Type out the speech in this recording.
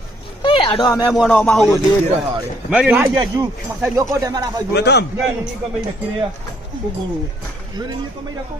Andũ aya me mwena ũyũ mahũthĩte. Mario ni juu. Macaria ũkonde maraba igũrũ. Nani nikomeire kĩrĩa kũgũrũ. Nĩ nikomeire.